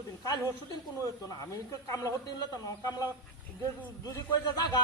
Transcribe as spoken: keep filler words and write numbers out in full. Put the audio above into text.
দিন কাল পরশু দিন কোনো হইতো না। আমি কামলা হতে দিলে তো না, কামলা যদি কই যে জাগা।